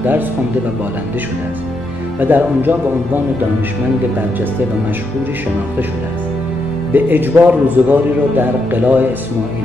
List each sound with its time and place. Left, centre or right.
2.1 s speech: right
6.9 s speech: right